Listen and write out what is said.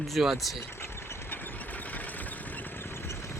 আছে।